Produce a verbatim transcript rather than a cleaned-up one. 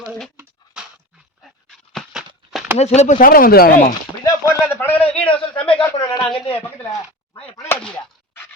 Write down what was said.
சில பேர் சாப்பிட வந்துடுவாங்கம்மா. இப்படிதான் போடல. அந்த பணம் வீடு சொல்லி செம்மையா கால் பண்ணா அங்கிருந்து பக்கத்துல. மாய பணம் கட்டிக்கிறா.